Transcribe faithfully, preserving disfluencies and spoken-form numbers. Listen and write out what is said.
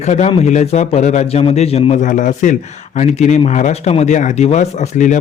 एखाद्या महिलेचा परराज्यामध्ये जन्म झाला असेल आणि तिने महाराष्ट्रामध्ये अधिवास असलेल्या.